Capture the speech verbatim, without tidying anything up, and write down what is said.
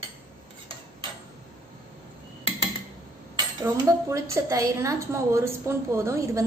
ரொம்ப புளிச்ச தயிர்னா சும்மா ஒரு ஸ்பூன் போதும். இது வந்து.